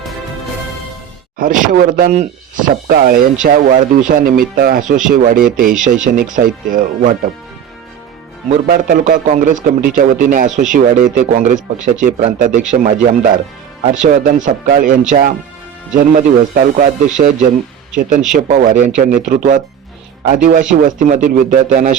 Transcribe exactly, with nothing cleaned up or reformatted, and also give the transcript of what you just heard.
हर्षवर्धन सपकाळ यांच्या वाढदिवसानिमित्त आसोशीवाडी येथे शैक्षणिक साहित्य वाटप. मुरबाड तालुका काँग्रेस कमिटीच्या वतीने आसोशीवाडी येथे काँग्रेस पक्षाचे प्रांताध्यक्ष, माजी आमदार हर्षवर्धन सपकाळ यांच्या जन्मदिवस तालुका अध्यक्ष जन चेतन पवार यांच्या नेतृत्वात आदिवासी वस्तीमधील विद्यार्थ्यांना.